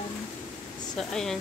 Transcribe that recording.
So, ayan.